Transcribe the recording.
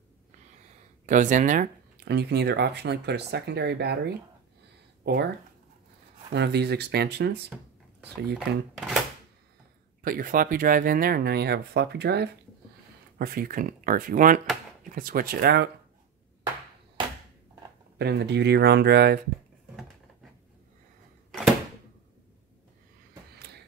Goes in there, and you can either optionally put a secondary battery or one of these expansions. So you can put your floppy drive in there, and now you have a floppy drive. Or if you want, you can switch it out, put in the DVD-ROM drive.